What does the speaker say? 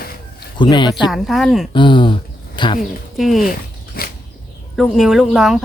คุณแม่ เกี่ยวกับศาลท่าน เออครับ ที่ ลูกนิวลูกน้อง